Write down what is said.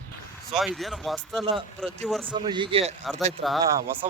So ಇದೇನು ಹೊಸ್ತಲ್ಲ, ಪ್ರತಿ ವರ್ಷನೂ ಹೀಗೆ, ಅರ್ಥ ಆಯ್ತಾ? ಹೊಸ.